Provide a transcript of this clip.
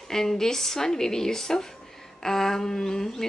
And this one, Vivy Yusof.